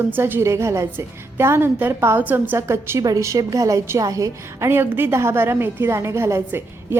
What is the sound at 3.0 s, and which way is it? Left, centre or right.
A woman's voice, right.